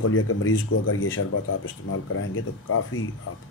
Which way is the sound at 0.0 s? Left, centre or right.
Left.